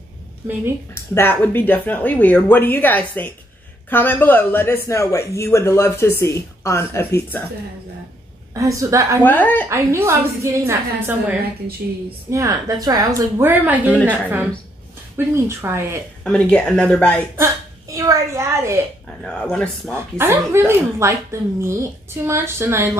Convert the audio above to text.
Maybe. That would be definitely weird. What do you guys think? Comment below. Let us know what you would love to see on a pizza. Pizza has that. I knew I was getting that from somewhere. Mac and cheese. Yeah, that's right. I was like, where am I getting that from? What do you mean try it? I'm going to get another bite. You already had it. I know. I want a small piece of meat, I don't really like the meat too much, and I